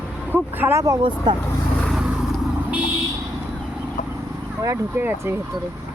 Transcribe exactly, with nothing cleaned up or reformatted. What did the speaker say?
খুব খারাপ অবস্থা। ওরা ঢুকে গেছে ভেতরে।